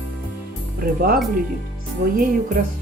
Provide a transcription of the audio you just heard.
Приваблюють своєю красою.